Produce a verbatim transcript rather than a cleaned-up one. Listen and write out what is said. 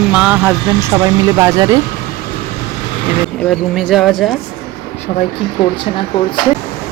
মা, হাজব্যান্ড সবাই মিলে বাজারে। এবার রুমে যাওয়া যাক, সবাই কি করছে না করছে।